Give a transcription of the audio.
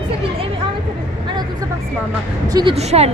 Bin, Emin, Ahmet abi. Anne otobüse basma ama. Çünkü düşerler.